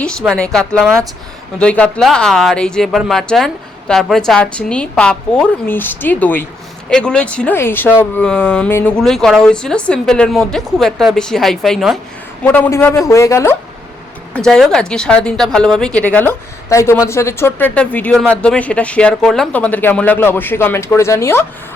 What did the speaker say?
মানে কাতলা মাছ, দই কাতলা, আর এই যে এবার মাটন, তারপরে চাটনি, পাঁপড়, মিষ্টি, দই, এগুলোই ছিল। এইসব মেনুগুলোই করা হয়েছিল সিম্পলের মধ্যে, খুব একটা বেশি হাইফাই নয়, মোটামুটিভাবে হয়ে গেল। যাই হোক, আজকে সারাদিনটা ভালোভাবেই কেটে গেল, তাই তোমাদের সাথে ছোট্ট একটা ভিডিওর মাধ্যমে সেটা শেয়ার করলাম। তোমাদের কেমন লাগলো অবশ্যই কমেন্ট করে জানিও।